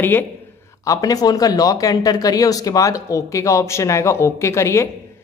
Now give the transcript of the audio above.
अपने फ़ोन का lock enter करिए, उसके बाद ओके का ऑप्शन आएगा, ओके करिए।